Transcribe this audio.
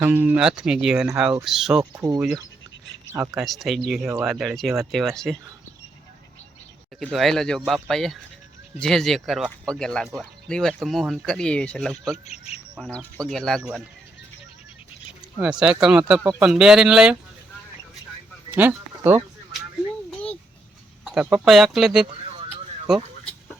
આથમી ગયો અને હાવ ચોખ્ખું જો આકાશ થઈ ગયું છે, વાદળ જેવા તેવા છે. કીધું હાલો જો બાપાએ જે જે કરવા પગે લાગવા. દીવા તો મોહન કરી છે લગભગ, પણ પગે લાગવાનું. હવે સાયકલમાં તાર પપ્પાને બેરીને લાવ્યો હે, તો તાર પપ્પાએ આકલી દીધી તો.